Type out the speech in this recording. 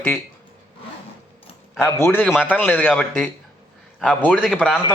ఆ బూడిదకి మతం లేదు కాబట్టి, ఆ బూడిదకి ప్రాంతం.